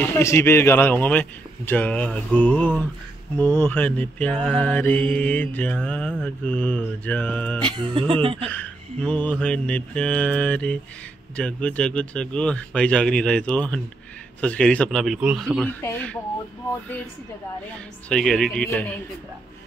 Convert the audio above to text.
इसी पे गाना गाऊंगा मैं, जागो मोहन प्यारे जागो जागो मोहन प्यारे जागो जागो जागो। भाई जाग नहीं रहे तो सच कह रही सपना बिल्कुल सपना। बहुत बहुत देर से जगा रहे हैं हम। सही कह रही, ढीठ है। नहीं जग रहा।